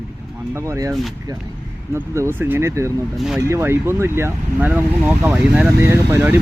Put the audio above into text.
മണ്ടം പറയാതെ നിൽക്കുകയാണ്. ഇന്നത്തെ ദിവസം ഇങ്ങനെ തീർന്നു കേട്ടോ. ഇന്ന് വലിയ വൈബൊന്നും ഇല്ല, എന്നാലും നമുക്ക് നോക്കാം. വൈകുന്നേരം എന്തെങ്കിലുമൊക്കെ പരിപാടി.